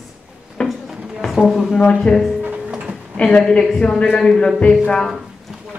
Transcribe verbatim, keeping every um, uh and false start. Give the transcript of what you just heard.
Muchos días con sus noches en la dirección de la biblioteca.